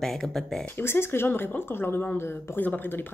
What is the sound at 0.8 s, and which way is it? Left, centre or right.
Speech, left.